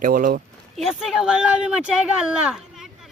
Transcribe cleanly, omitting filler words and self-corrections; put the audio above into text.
क्या बोला? ऐसे का बल्ला भी मचाएगा अल्लाह।